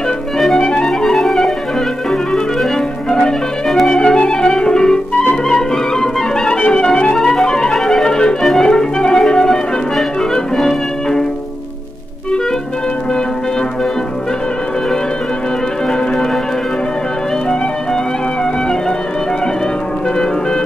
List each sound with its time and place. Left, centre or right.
0.6 s music: centre
2.0 s clarinet: centre
4.0 s clarinet: centre
5.5 s music: centre